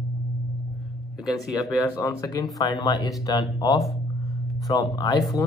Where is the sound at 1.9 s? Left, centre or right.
Centre.